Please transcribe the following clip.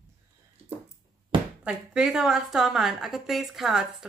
Like, these are what I store mine. I got these cards.